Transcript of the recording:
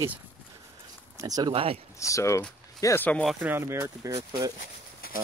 And so do I. So, yeah, so I'm walking around America barefoot.